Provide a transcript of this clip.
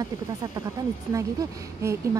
ってくださった方につなぎで、今。